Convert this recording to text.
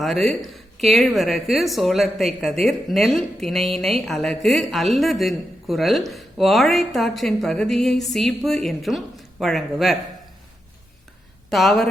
6, கேழ்வரகு, சோளத்தை கதிர், நெல் தினையினை அலகு அல்லது குரல், வாழைத்தாற்றின் பகுதியை சீப்பு என்றும் வழங்குவர். தாவர.